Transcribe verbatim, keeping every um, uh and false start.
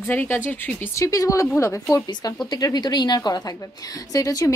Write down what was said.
Luxury কাজের three piece, three piece বলে ভুল হবে, ফোর পিস, কারণ প্রত্যেকটার ভিতরে ইনার করা থাকবে। সো এটা হচ্ছে।